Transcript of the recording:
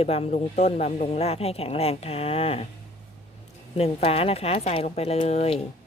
บำรุงต้นบำรุงรากให้แข็งแรงค่ะ1ฝานะคะ ใส่ลงไปเลย